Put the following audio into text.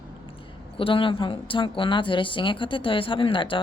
고정용 반창고나 드레싱에 카테터의 삽입 날짜와.